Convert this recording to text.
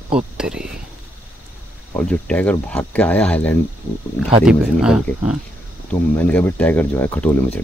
तेरी। और जो टाइगर भाग के आया हाईलैंड हाथी में से निकल के, तो मैंने कहा भाई टाइगर जो है खटोले में चढ़।